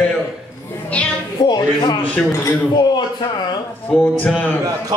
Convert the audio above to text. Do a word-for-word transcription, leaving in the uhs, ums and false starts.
Four Yeah, we times. Showing a little Four times. Four times.